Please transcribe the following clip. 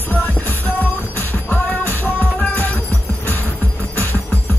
Like a stone, I am falling.